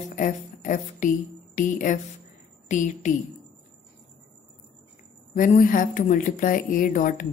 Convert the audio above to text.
FF, FT, TF, TT. When we have to multiply A dot